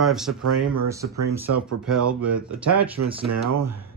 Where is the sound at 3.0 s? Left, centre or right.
Right.